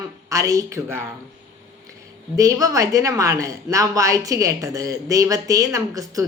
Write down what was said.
അറിയിക്കുക. ദൈവവചനമാണ് നാം വായിച്ചു കേട്ടത്. ദൈവത്തെ നമുക്ക് സ്തുതി.